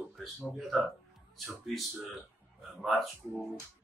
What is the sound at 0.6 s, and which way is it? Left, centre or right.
Speech, centre.